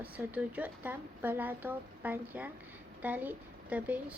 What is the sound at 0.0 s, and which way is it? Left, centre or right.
A woman's voice, centre.